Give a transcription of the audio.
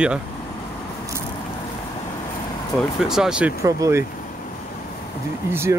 Here. It's actually probably easier.